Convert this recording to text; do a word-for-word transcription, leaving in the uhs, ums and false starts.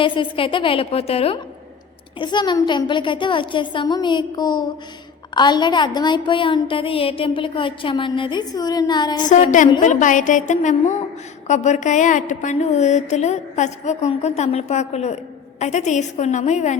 ప్లేసెస్కి అయితే వెళ్ళిపోతారు. సో మేము టెంపుల్కి అయితే వచ్చేస్తాము. మీకు ఆల్రెడీ అర్థమైపోయి ఉంటుంది ఏ టెంపుల్కి వచ్చామన్నది, సూర్యనారాయణ. సో టెంపుల్ బయట అయితే మేము కొబ్బరికాయ, అరటిపండు, ఊదుతులు, పసుపు, కుంకుమ, తమలపాకులు అయితే తీసుకున్నాము. ఇవన్నీ.